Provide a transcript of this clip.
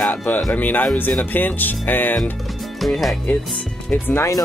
But I mean, I was in a pinch, and I mean, heck, it's 9.